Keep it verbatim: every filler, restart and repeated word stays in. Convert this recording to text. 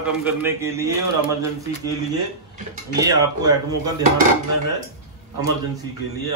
कम करने के लिए और इमरजेंसी के लिए ये आपको आइटमों का ध्यान रखना है इमरजेंसी के लिए।